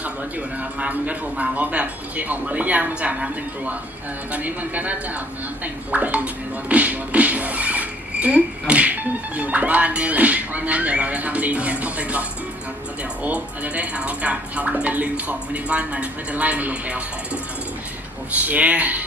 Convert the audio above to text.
ขับรถอยู่นะครับมามันก็โทรมาว่าแบบโอเคออกมาหรือยังมันจะอาบน้ำแต่งตัวตอนนี้มันก็น่าจะอาบน้ำแต่งตัวอยู่ในรถ อยู่ในบ้านเนี่ยแหละ เพราะฉะนั้นเดี๋ยวเราจะทำตีเนียนเข้าไปก่อนนะครับแล้วเดี๋ยวเราจะได้หาโอกาสทำเป็นลืมของไว้ในบ้านมันเพื่อจะไล่มันลงไปเอาของนะครับ โอเค